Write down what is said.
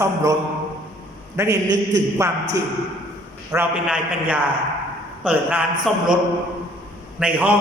ซ่อมรถ นักเรียนนึกถึงความจริง เราเป็นนายปัญญา เปิดร้านซ่อมรถ ในห้อง